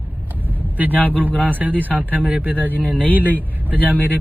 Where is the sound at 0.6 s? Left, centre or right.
Right.